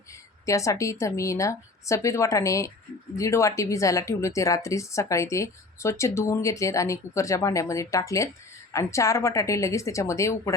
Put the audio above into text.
त्यासाठी इथं मी ना सफेद वाटाणे 1.5 वाटी भिजायला ठेवले होते रात्री. सकाळी ते स्वच्छ धुवून घेतलेत आणि कुकरच्या भांड्यामध्ये टाकलेत आणि 4 बटाटे लगेच त्याच्यामध्ये उकडा.